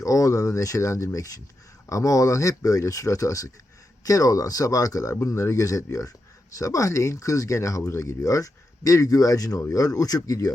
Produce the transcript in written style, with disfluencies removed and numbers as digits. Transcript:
Oğlanı neşelendirmek için. Ama oğlan hep böyle suratı asık. Keloğlan sabaha kadar bunları gözetliyor. Sabahleyin kız gene havuza giriyor. Bir güvercin oluyor, uçup gidiyor.